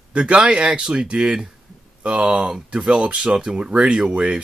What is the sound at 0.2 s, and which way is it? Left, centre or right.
Speech, right.